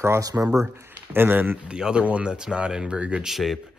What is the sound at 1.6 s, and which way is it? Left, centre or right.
Speech, right.